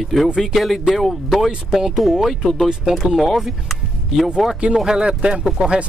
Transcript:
Eu vi que ele deu 2.8, 2.9, e eu vou aqui no relé térmico correspondente.